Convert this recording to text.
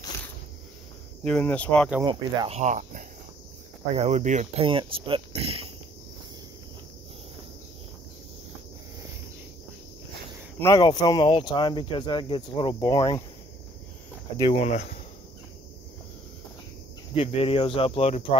Doing this walk, I won't be that hot like I would be with pants, but I'm not gonna film the whole time because that gets a little boring. I do want to get videos uploaded.